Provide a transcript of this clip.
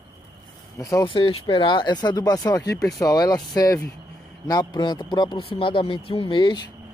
É só você esperar. Essa adubação aqui, pessoal, ela serve na planta por aproximadamente um mês.